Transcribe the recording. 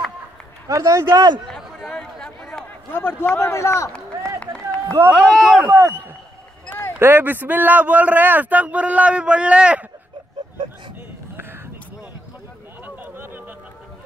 ए बिस्मिल्लाह बोल रहे, अस्तगफिरुल्लाह भी पढ़ ले।